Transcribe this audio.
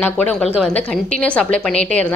கூட உங்களுக்கு வந்து கண்டினியூஸ் அப்ளை பண்ணிகிட்டே இருந்தால்.